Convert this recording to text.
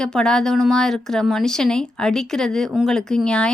படாதவனுமாயிருக்கிற மனுஷனை அடிக்கிறது உங்களுக்கு நியாயம்.